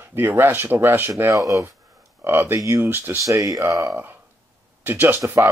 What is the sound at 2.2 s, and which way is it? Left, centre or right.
Speech, right.